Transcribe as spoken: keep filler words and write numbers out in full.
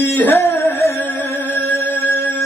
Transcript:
है।